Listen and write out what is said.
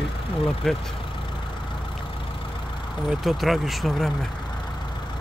05. Ovo je to tragično vreme.